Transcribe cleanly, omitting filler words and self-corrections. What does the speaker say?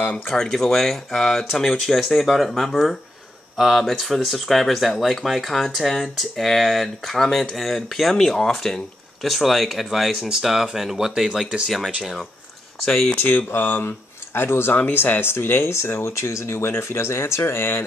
card giveaway. Tell me what you guys think about it. Remember, it's for the subscribers that like my content and comment and PM me often, just for like advice and stuff and what they'd like to see on my channel. So YouTube, iDuel Zombies has 3 days, and we'll choose a new winner if he doesn't answer, and